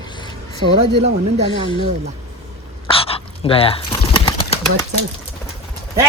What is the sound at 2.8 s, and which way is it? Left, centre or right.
Pigeon, centre.